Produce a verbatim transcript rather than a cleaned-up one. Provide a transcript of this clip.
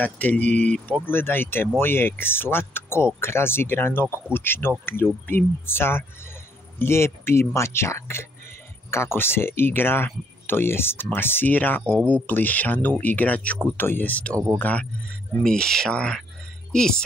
Prijatelji, pogledajte mojeg slatkog razigranog kućnog ljubimca, lijepi mačak, kako se igra, to jest masira ovu plišanu igračku, to jest ovoga miša. I